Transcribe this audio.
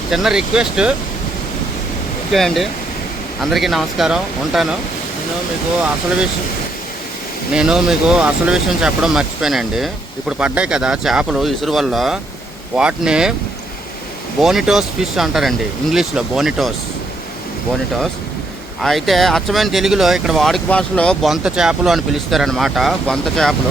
చిన్న request. Okay అండి, అందరికీ నమస్కారం, ఉంటాను. నేను మీకు అసలు విషయం చెప్పడం మర్చిపోయానండి. ఇప్పుడు పడ్డాయి కదా చేపలు ఇసురు వల్ల, వాటిని బోనిటోస్ ఫిష్ అంటారండి ఇంగ్లీష్లో, బోనిటోస్. అయితే అచ్చమైన తెలుగులో ఇక్కడ వాడుక భాషలో బొంత చేపలు అని పిలుస్తారనమాట. బొంత చేపలు.